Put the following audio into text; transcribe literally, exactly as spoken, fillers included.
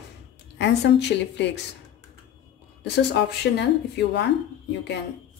and some chili flakes. This is optional. If you want, you can.